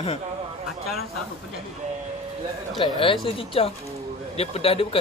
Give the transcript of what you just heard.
Acar rasa apa pedas ni? Try rasa cicah. Dia pedas dia bukan.